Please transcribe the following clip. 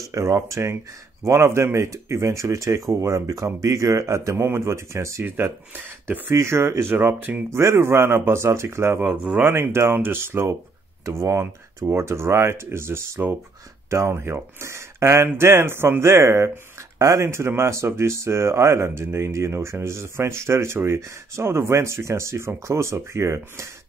Erupting. One of them may eventually take over and become bigger. At the moment, what you can see is that the fissure is erupting, very run of basaltic lava running down the slope. The one toward the right is the slope downhill. And then from there, adding to the mass of this island in the Indian Ocean, this is French territory. Some of the vents you can see from close up here.